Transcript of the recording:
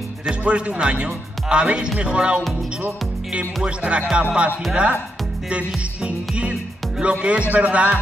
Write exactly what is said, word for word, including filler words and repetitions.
Después de un año, habéis mejorado mucho en vuestra capacidad de distinguir lo que es verdad.